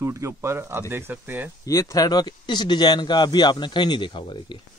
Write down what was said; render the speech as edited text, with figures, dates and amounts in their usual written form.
Suit के ऊपर आप देख सकते हैं। ये थ्रेड वर्क इस डिजाइन का अभी आपने कहीं नहीं देखा होगा। देखिए।